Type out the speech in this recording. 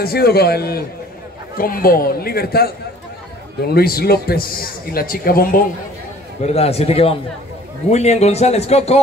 Sido con el combo Libertad, don Luis López y la chica Bombón, ¿verdad? Así que vamos. William González Coco.